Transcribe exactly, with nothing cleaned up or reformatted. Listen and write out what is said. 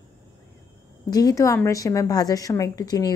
যেহেতু আমরা সেমাই ভাজার সময় একটু চিনি।